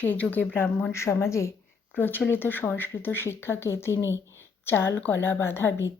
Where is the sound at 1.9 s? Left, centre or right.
Left.